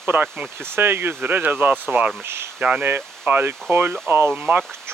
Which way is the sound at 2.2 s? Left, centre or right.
Right.